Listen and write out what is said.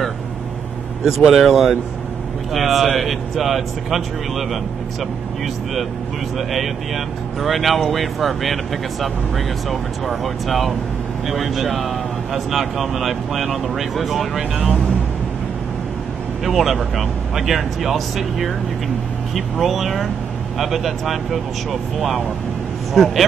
Is what airline? We can't say. It's the country we live in, except lose the A at the end. So right now we're waiting for our van to pick us up and bring us over to our hotel. And which has not come, and I plan on the rate we're going right now. It won't ever come. I guarantee. I'll sit here. You can keep rolling, Aaron. I bet that time code will show a full hour.